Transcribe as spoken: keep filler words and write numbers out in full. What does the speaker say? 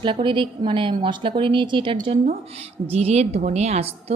মশলা করে মানে মশলা করে নিয়েছি এটার জন্য জিরে, ধনে, আস্ত।